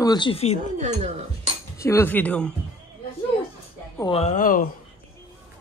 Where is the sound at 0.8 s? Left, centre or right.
Right.